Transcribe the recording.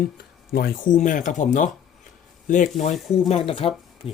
หน่อยคู่มากครับผมเนาะ เลขน้อยคู่มากนะครับนี่